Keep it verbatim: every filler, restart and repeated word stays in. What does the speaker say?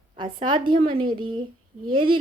అసాధ్యం అనేది ఏది.